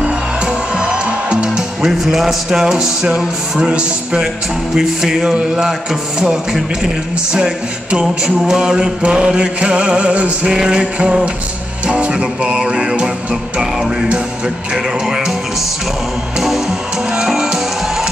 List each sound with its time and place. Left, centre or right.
0.0 s music: centre
4.7 s speech: centre
7.3 s chant: centre
11.9 s music: right
14.7 s speech: centre
16.3 s music: centre